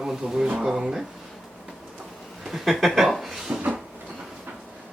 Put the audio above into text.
한 번 더 보여줄까, 막내? 어?